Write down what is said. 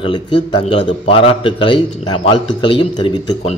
தங்களது பாராட்டுக்களை வாழ்த்துக்களையும் தெரிவித்துக் கொண்டார்.